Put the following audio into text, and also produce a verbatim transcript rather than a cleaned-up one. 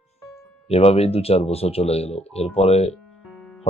এভাবেই দু চার বছর চলে গেল। এরপরে।